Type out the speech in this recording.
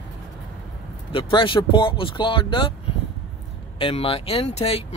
The pressure port was clogged up, and my intake